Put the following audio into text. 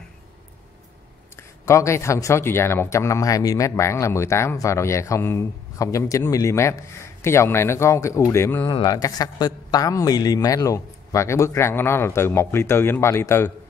Có cái thông số chiều dài là 152 mm, bản là 18 và độ dài 0.9 mm. Cái dòng này nó có cái ưu điểm là cắt sắt tới 8 mm luôn, và cái bước răng của nó là từ 1 ly 4 đến 3 ly 4.